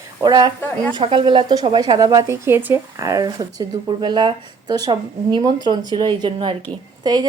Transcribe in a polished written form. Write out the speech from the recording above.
ওরা সকালবেলা তো সবাই সাদা ভাতই খেয়েছে, আর হচ্ছে দুপুরবেলা তো সব নিমন্ত্রণ ছিল এই জন্য আর কি। তো এই যে।